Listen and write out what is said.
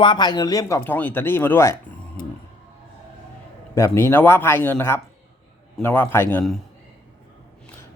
ว่าพายเงินเลี่ยมกรอบทองอิตาลีมาด้วย แบบนี้นะว่าพายเงินนะครับ นะว่าพายเงิน